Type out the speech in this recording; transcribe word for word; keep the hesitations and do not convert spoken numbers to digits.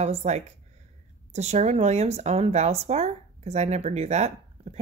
I was like, does Sherwin-Williams own Valspar? Because I never knew that.